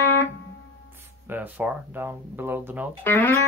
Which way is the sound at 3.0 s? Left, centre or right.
Left.